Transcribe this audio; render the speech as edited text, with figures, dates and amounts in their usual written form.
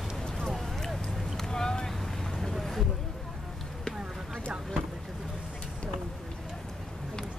Oh. I got rid of it because it was so dirty. I used